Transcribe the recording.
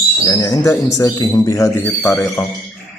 يعني عند إمساكهم بهذه الطريقة.